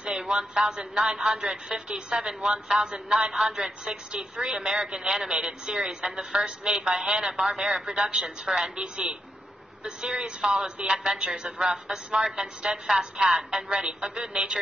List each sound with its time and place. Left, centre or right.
0.2 s a man's voice: centre
6.7 s a man's voice: centre
8.7 s a woman's voice: right; by 13.7 s centre
13.7 s a woman's voice: right